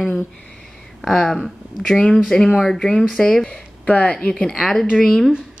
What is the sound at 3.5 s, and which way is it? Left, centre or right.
Speech, left.